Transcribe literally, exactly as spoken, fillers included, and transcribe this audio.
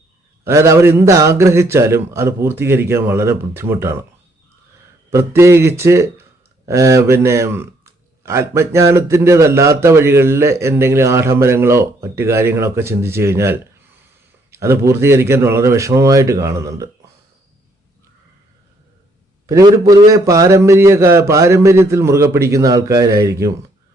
അതായത് അവരെന്ത് ആഗ്രഹിച്ചാലും അത് പൂർത്തീകരിക്കാൻ വളരെ ബുദ്ധിമുട്ടാണ്. പ്രത്യേകിച്ച് പിന്നെ ആത്മജ്ഞാനത്തിന്റേതല്ലാത്ത വഴികളിൽ എന്തെങ്കിലും ആഡംബരങ്ങളോ മറ്റു കാര്യങ്ങളൊക്കെ ചിന്തിച്ചു കഴിഞ്ഞാൽ അത് പൂർത്തീകരിക്കാൻ വളരെ വിഷമമായിട്ട് കാണുന്നുണ്ട്. പിന്നെ ഒരു പൊതുവെ പാരമ്പര്യ പാരമ്പര്യത്തിൽ മുറുകെ പിടിക്കുന്ന ആൾക്കാരായിരിക്കും.